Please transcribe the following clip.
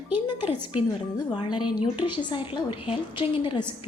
ഇന്നത്തെ റെസിപ്പി എന്ന് പറയുന്നത് വളരെ ന്യൂട്രീഷ്യസ് ആയിട്ടുള്ള ഒരു ഹെൽത്ത് ഡ്രിങ്കിന്റെ റെസിപ്പി.